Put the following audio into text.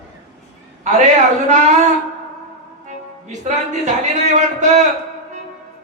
अरे अर्जुना, विश्रांती झाली नाही वाटत.